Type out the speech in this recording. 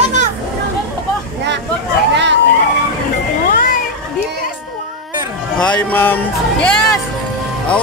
Hi, ma'am. Yes. How